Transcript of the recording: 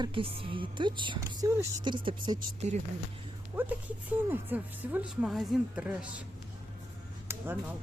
Світоч, всього лиш 454 гривні. Ось такі ціни. Це всього лиш магазин "Треш". Ладно.